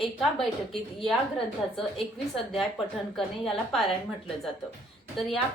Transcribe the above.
एका बैठकीत या ग्रंथाचं 21 अध्याय पठण करणे याला पारायण म्हटलं जातं. तर या